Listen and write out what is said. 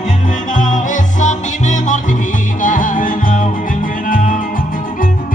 Y el venado, Eso a mí me mortifica. El venado, el venado.